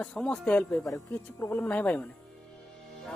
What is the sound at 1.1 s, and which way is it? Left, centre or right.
Speech, left.